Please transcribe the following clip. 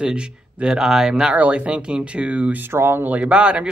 That I'm not really thinking too strongly about. I'm just